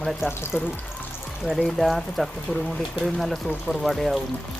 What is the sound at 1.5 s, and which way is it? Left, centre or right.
Speech, centre.